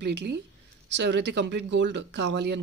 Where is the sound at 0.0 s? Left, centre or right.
Right.